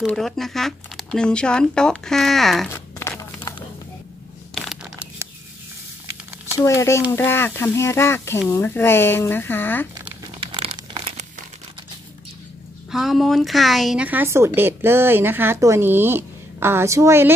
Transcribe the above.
ชูรสนะคะ1ช้อนโต๊ะค่ะ ช่วยเร่งรากทำให้รากแข็งแรงนะคะ ฮอร์โมนไข่นะคะสูตรเด็ดเลยนะคะตัวนี้ ช่วยเร่ง